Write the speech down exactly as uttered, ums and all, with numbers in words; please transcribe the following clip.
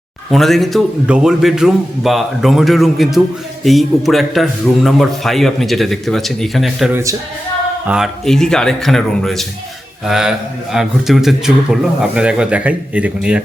ওনাদের কিন্তু double bedroom বা ডোমেটরি রুম কিন্তু এই উপরে একটা room number five আপনি যেটা দেখতে পাচ্ছেন এখানে একটা রয়েছে, আর এইদিকে আরেকখানা রুম রয়েছে। আর ঘুরতে ঘুরতে চোখে পড়লো, আপনাদের একবার দেখাই। এই দেখুন, এই।